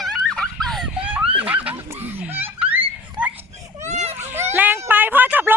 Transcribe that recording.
แรงไปพ่อจับล